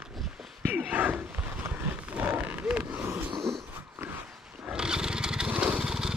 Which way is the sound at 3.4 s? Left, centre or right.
Centre.